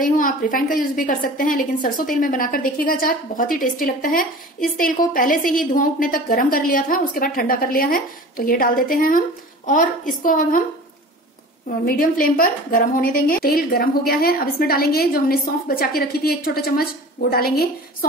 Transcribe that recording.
हूँ, आप रिफाइंड का यूज भी कर सकते हैं, लेकिन सरसों तेल में बनाकर देखिएगा अचार बहुत ही टेस्टी लगता है। इस तेल को पहले से ही धुआं उठने तक गर्म कर लिया था, उसके बाद ठंडा कर लिया है, तो ये डाल देते हैं हम और इसको अब हम मीडियम फ्लेम पर गर्म होने देंगे। तेल गर्म हो गया है, अब इसमें डालेंगे जो हमने सौंफ बचा के रखी थी एक छोटा चम्मच, वो डालेंगे।